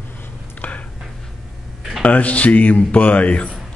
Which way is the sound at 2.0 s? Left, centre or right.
Left.